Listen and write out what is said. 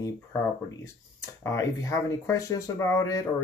Properties. If you have any questions about it, or